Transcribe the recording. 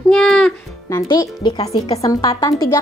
Nanti dikasih kesempatan 3